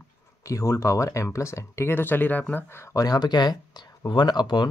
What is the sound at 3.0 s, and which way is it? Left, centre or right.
Speech, left.